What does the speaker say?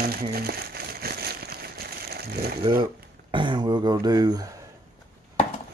Here. Back it up. We'll go do.